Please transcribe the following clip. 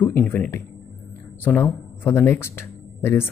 To infinity. So now for the next, that is